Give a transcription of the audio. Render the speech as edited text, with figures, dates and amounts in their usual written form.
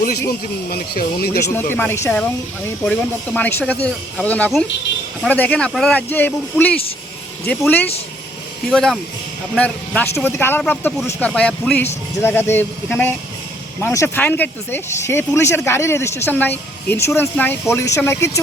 Police মন্ত্রী মানিক শাহ, উনি police মন্ত্রী মানিক শাহ এবং আমি পরিবহন দপ্তর মানিক শাহের কাছে আবেদন রাখুন। আপনারা দেখেন, আপনারা রাজ্যে এবং পুলিশ, যে পুলিশ কী করলাম আপনার রাষ্ট্রপতি কালারপ্রাপ্ত পুরস্কার পায় পুলিশ, যে জায়গাতে এখানে মানুষের ফাইন কাটতেছে, সে পুলিশের গাড়ি রেজিস্ট্রেশন নাই, ইন্স্যুরেন্স নাই, পলিউশন নাই, কিচ্ছু।